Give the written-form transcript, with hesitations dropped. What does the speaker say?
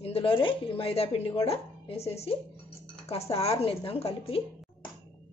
ఇందులోనే ఈ మైదా పిండి కూడా వేసేసి కాస్త ఆరనిద్దాం కలిపి.